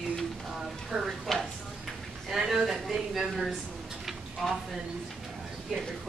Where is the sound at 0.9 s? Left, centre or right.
Right.